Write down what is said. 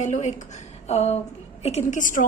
लो एक इनकी स्ट्रॉन्ग।